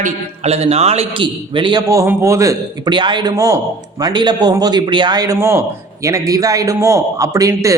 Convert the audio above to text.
அல்லது நாளைக்கு வெளியே போகும்போது இப்படி ஆயிடுமோ, வண்டியில் போகும்போது இப்படி ஆயிடுமோ, எனக்கு இதாயிடுமோ அப்படின்ட்டு.